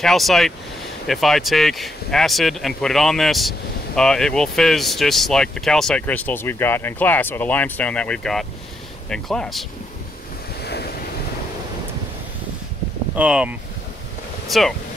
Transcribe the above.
Calcite, if I take acid and put it on this, it will fizz just like the calcite crystals we've got in class, or the limestone that we've got in class. So,